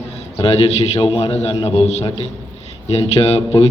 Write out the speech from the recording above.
राजर्षी शाहू महाराज, अण्णाभाऊ साठे यांच्या पवित्र.